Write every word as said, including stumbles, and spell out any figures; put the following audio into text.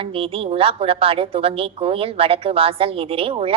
வீதி உலா புறப்பாடு துவங்கி கோயில் வடக்கு வாசல் எதிரே உள்ள.